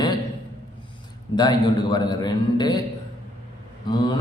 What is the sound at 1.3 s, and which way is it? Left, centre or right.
Speech, centre.